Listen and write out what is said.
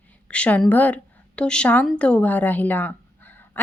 क्षणभर तो शांत उभा राहिला.